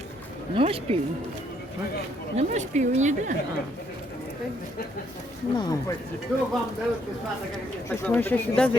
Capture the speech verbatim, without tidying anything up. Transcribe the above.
Нема співу. Нема співу ніде. Ну. Щось може ще сюди.